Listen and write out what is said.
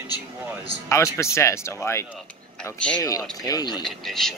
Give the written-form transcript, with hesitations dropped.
I was possessed, alright? Okay.